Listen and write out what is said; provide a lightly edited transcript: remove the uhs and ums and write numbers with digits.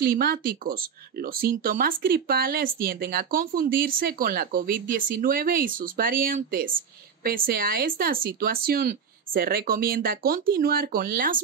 climáticos, los síntomas gripales tienden a confundirse con la COVID-19 y sus variantes. Pese a esta situación, se recomienda continuar con las